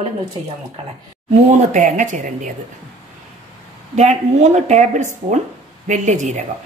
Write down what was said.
നിങ്ങൾ ചെയ്യാൻ മക്കളെ. 3 തേങ്ങ ചിരണ്ടിയത്, 3 ടേബിൾ സ്പൂൺ വലിയ ജീരകം.